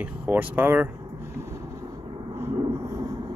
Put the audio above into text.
Horsepower.